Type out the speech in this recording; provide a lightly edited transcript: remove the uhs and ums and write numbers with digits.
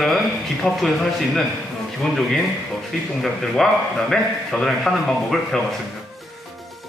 딥 하프에서 할 수 있는 기본적인 sweep 동작들과 그 다음에 겨드랑이 파는 방법을 배워봤습니다.